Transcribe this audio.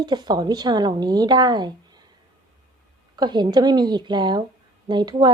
จะสอนวิชาเหล่านี้ได้ ก็เห็นจะไม่มีอีกแล้ว ในทั่ว